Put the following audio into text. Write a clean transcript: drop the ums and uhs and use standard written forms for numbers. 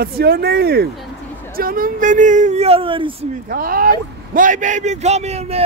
What's your name? Canım benim, you are very sweet. Heart. My baby, come here.